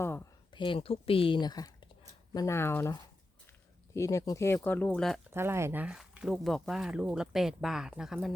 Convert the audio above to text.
แพงทุกปีนะคะ มะนาวเนาะ ที่ในกรุงเทพก็ลูกละเท่าไหร่นะ ลูกบอกว่าลูกละ8 บาทนะคะมะ